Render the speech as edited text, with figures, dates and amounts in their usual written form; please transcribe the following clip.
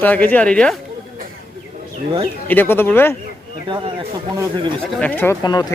টাকা কেজি। আর এটা? জি ভাই, এটা কত পড়বে? এটা 115 থেকে 20 টাকা। 115।